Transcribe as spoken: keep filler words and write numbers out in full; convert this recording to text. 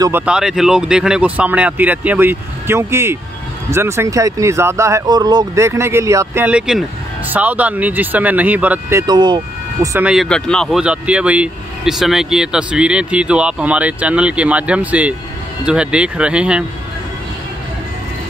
जो बता रहे थे लोग देखने को सामने आती रहती हैं भाई, क्योंकि जनसंख्या इतनी ज़्यादा है और लोग देखने के लिए आते हैं, लेकिन सावधानी जिस समय नहीं बरतते तो वो उस समय ये घटना हो जाती है भाई। इस समय की ये तस्वीरें थी जो आप हमारे चैनल के माध्यम से जो है देख रहे हैं।